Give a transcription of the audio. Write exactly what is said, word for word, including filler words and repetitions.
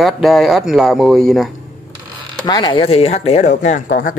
ét đê ét lờ mười gì nè. Máy này thì hát đĩa được nha, còn hát.